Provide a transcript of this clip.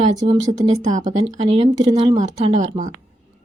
രാജവംശത്തിന്റെ സ്ഥാപകൻ അനിഴം തിരുനാൾ മാർത്താണ്ഡവർമ്മ.